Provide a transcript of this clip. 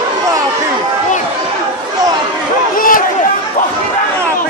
Fucking.